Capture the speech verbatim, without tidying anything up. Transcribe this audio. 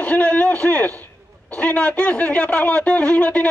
Συνελεύσεις, συναντήσεις, διαπραγματεύσεις με την